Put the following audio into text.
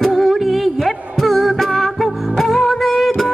우리 예쁘다고 오늘도.